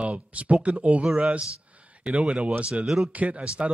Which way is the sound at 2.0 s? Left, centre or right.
Right.